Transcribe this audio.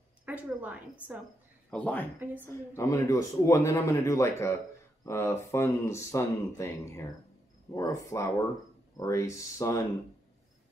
I drew a line, so. A line. I guess I'm going to do a, oh, and then I'm going to do like a fun sun thing here. Or a flower, or a sun.